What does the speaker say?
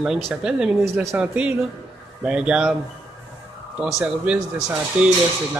Même qui s'appelle le ministre de la Santé, là. Ben, regarde, ton service de santé, là, c'est de la